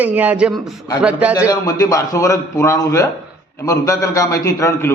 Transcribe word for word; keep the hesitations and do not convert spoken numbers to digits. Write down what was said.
અહીંયા જે શ્રદ્ધા આ ગણપતિ છે. દાદાનું મંદિર બારસો વર્ષ પુરાણું છે. એમાં રુદાતલ ગામ અહીંથી ત્રણ કિલો.